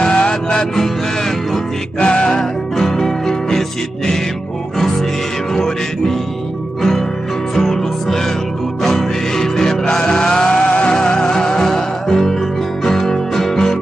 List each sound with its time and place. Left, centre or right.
0.0 s music: centre
2.0 s music: left
2.8 s music: centre